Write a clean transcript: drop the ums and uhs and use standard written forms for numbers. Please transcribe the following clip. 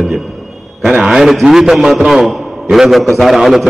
అని చెప్పి. కానీ ఆయన జీవితం మాత్రం ఈరోజు ఒక్కసారి ఆలోచన.